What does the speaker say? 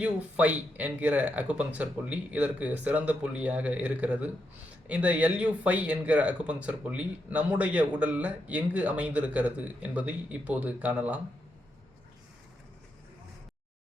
LU5 என்கிற acupuncture புள்ளி இதற்கு சிறந்த புள்ளியாக இருக்கிறது. இந்த LU5 என்கிற அக்குபங்சர் புள்ளி நம்முடைய உடலில் எங்கு அமைந்திருக்கிறது என்பதை இப்போது காணலாம்.